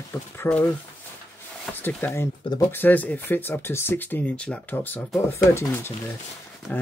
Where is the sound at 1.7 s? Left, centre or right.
Left.